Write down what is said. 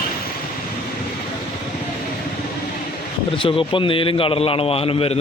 ഒരു ചുവപ്പും നീലും കളറിലാണ് വാഹനം വരുന്നത്.